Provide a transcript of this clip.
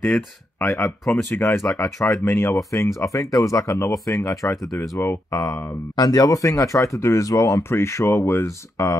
Did. I promise you guys, like, I tried many other things. I think there was like another thing I tried to do as well. And the other thing I tried to do as well, I'm pretty sure, was